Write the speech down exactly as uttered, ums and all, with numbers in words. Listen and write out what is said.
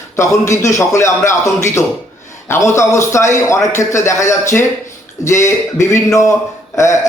তখন কিন্তু সকলে আমরা আতঙ্কিত। এমত অবস্থায় অনেক ক্ষেত্রে দেখা যাচ্ছে যে বিভিন্ন।